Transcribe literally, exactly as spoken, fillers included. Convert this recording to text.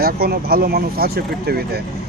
এখনও ভালো মানুষ আছে পৃথিবীতে।